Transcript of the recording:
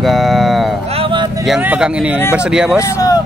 Yang pegang ini bersedia, Bos?